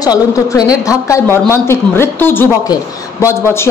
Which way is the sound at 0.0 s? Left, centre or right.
Centre.